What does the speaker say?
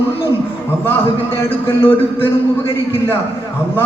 ഒന്നും അള്ളാഹുവിന്റെ അടുക്കൽ ഒരുത്തനും ഉപകരിക്കില്ല.